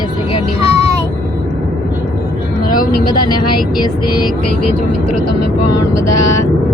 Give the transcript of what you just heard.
ગાડીમાં. રવની બધાને હાય કહેશે, કહી દેજો મિત્રો તમે પણ બધા.